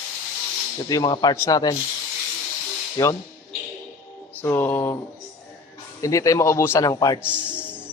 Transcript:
Ito yung mga parts natin. Yon. So, hindi tayo maubusan ng parts.